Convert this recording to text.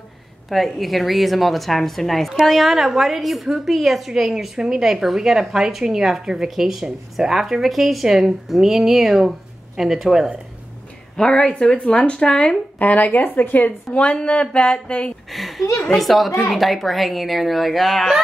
But you can reuse them all the time, so nice. Kaliana, why did you poopy yesterday in your swimming diaper? We gotta potty train you after vacation. So after vacation, me and you and the toilet. All right, so it's lunchtime, and I guess the kids won the bet. They saw the poopy diaper hanging there, and they're like, ah.